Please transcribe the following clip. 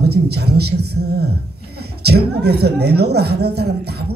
아버님 잘 오셨어. 전국에서 내놓으라 하는 사람 다.